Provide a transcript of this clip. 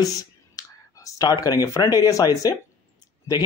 Start करेंगे front area size से। देखेंगे।